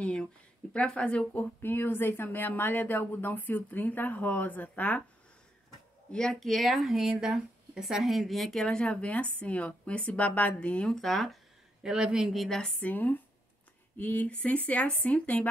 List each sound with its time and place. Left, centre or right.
0.0 s a woman's voice: centre
1.6 s speech: left
6.1 s speech: centre
6.5 s speech: centre
8.6 s a woman's voice: centre
11.0 s speech: centre
11.8 s speech: centre
12.4 s speech: centre
12.8 s a woman's voice: left